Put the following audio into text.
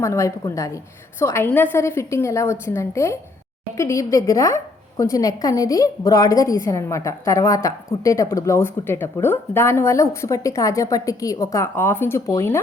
మన వైపుకు ఉండాలి. సో అయినా సరే ఫిట్టింగ్ ఎలా వచ్చిందంటే నెక్ డీప్ దగ్గర కొంచెం నెక్ అనేది బ్రాడ్గా తీసాను అనమాట. తర్వాత కుట్టేటప్పుడు, బ్లౌజ్ కుట్టేటప్పుడు దానివల్ల ఉక్సు పట్టి కాజా పట్టికి ఒక హాఫ్ ఇంచు పోయినా.